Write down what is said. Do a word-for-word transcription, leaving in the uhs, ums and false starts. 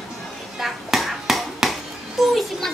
Dak. Tuy si man.